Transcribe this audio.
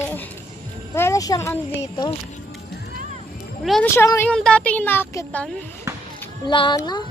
Wala na siyang ano dito. Wala na siyang yung dating inaakyatan. Wala na.